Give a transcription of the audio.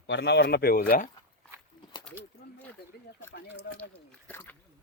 वरणा वरणा पेवजा.